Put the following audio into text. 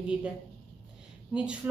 Livide. Nici.